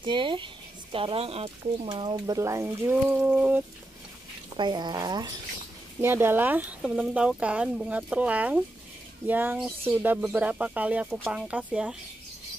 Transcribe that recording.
Oke, sekarang aku mau berlanjut apa ya? Ini adalah, teman-teman tahu kan, bunga telang yang sudah beberapa kali aku pangkas ya.